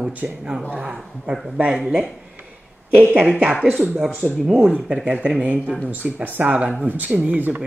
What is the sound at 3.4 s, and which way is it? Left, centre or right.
Speech, centre.